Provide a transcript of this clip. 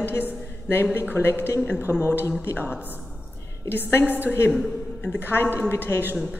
Namely collecting and promoting the arts. It is thanks to him and the kind invitation